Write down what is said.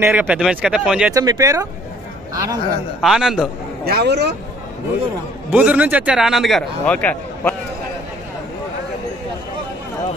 నేరుగా పెద్ద మనిషికి అయితే ఫోన్ చేయొచ్చు. మీ పేరు? ఆనంద్. ఎవరు? బూదూరు నుంచి వచ్చారు ఆనంద్ గారు. ఓకే.